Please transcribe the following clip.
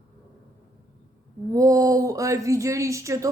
Wow, ej, widzieliście to?